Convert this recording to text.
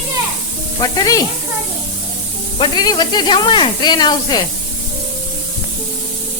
પટરીની વચ્ચે જાવમાં, ટ્રેન આવશે.